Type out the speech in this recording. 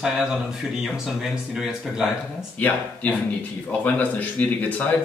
Sondern für die Jungs und Mädels, die du jetzt begleitet hast? Ja, definitiv. Auch wenn das eine schwierige Zeit